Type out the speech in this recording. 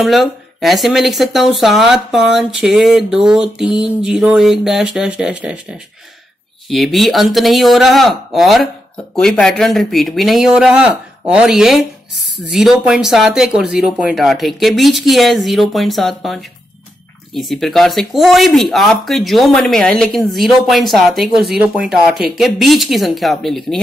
ऐसे मैं लिख सकता हूं 7 5 6 2 3 0 1 dash dash dash dash dash. ये भी अंत नहीं हो रहा और कोई पैटर्न रिपीट भी नहीं हो रहा, और ये 0.71 और 0.81 के बीच की है 0.75। इसी प्रकार से कोई भी आपके जो मन में आए, लेकिन 0.71 और 0.81 के बीच की संख्या आपने लिखनी है।